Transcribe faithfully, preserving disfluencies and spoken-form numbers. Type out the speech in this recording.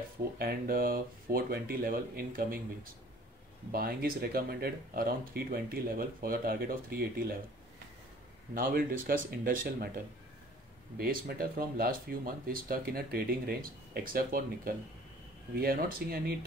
and uh, four twenty level in coming weeks. Buying is recommended around three twenty level for the target of three eighty level. Now we'll discuss industrial metal. Base metal from last few months is stuck in a trading range except for nickel. We have not seen any